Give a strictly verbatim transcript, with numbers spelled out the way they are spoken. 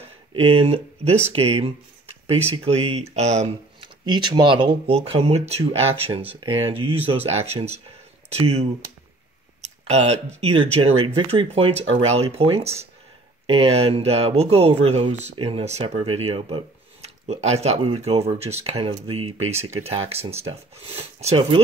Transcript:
In this game, basically, um, each model will come with two actions, and you use those actions to uh, either generate victory points or rally points. And uh, we'll go over those in a separate video, but I thought we would go over just kind of the basic attacks and stuff. So if we look